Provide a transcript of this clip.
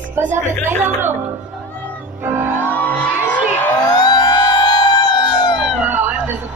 बस आप इतना ही लाउड हो। Seriously? Wow, I'm disappointed.